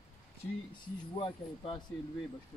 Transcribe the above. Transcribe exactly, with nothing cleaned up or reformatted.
Si, si je vois qu'elle n'est pas assez élevée, bah, je fais